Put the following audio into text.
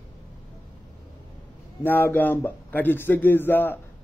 N'agamba kati ekitegeeza.